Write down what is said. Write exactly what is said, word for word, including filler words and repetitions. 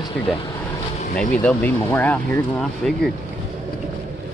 Yesterday. Maybe there'll be more out here than I figured.